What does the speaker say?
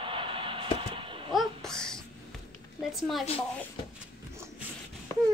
Whoops. That's my fault.